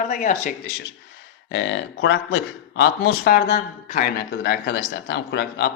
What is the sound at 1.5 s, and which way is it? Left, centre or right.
A man's voice, left.